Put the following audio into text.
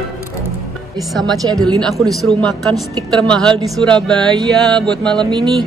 Sama Ci Adeline aku disuruh makan steak termahal di Surabaya buat malam ini.